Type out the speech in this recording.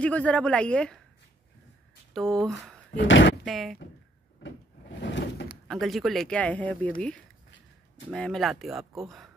जी को ज़रा बुलाइए। तो ये अपने अंकल जी को लेके आए हैं अभी अभी, मैं मिलाती हूँ आपको।